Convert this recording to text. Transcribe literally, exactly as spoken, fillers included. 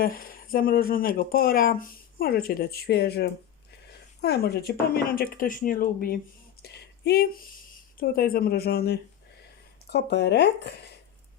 Zamrożonego pora. Możecie dać świeży, ale możecie pominąć, jak ktoś nie lubi. I tutaj zamrożony koperek.